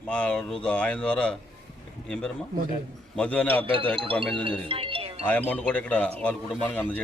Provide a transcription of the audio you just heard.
మా ఆయన ద్వారా ఏం పేరమ్మా, మధు అనే అబ్బాయి ఇక్కడ పంపించడం జరిగింది. ఆ అమౌంట్ కూడా ఇక్కడ వాళ్ళ కుటుంబానికి అందజేయడం.